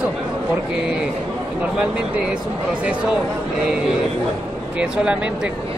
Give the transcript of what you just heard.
Porque normalmente es un proceso que solamente